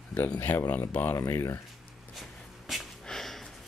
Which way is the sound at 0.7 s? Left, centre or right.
Left.